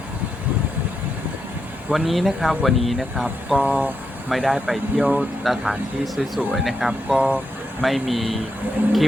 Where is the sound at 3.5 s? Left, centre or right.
Right.